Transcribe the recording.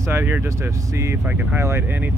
Side here just to see if I can highlight anything.